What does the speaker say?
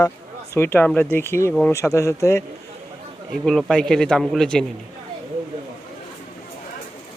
Sweater আমরা দেখি এবং সাথে সাথে এগুলো পাইকারি দামগুলো জেনে নিই।